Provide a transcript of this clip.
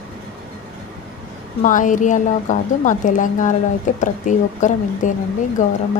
మా ఏరియాలో కాదు, మా తెలంగాణలో అయితే ప్రతి ఒక్కరం ఇంతేనండి. గౌరమ్మ.